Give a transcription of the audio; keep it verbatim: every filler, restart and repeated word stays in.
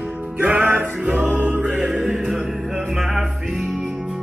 God's glory under my feet.